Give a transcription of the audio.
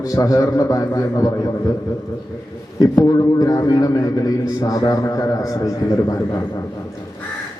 സഹകരണ ബാങ്ക് എന്ന് പറയുന്നത് ഇപ്പോഴും ഗ്രാമീണ മേഖലയിൽ സാധാരണക്കാരെ ആശ്രയിക്കുന്ന ഒരു ബാങ്കാണ്.